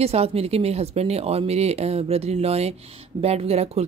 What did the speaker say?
के साथ मिलकर मेरे हस्बैंड ने और मेरे brother in law ने बेड वगैरह खोल।